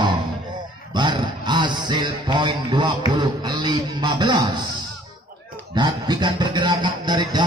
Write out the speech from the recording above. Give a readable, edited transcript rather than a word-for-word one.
Berhasil poin 20-15. Nantikan pergerakan dari.